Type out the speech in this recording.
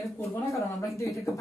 করবো না, কারণ আমরা কিন্তু এটাকে।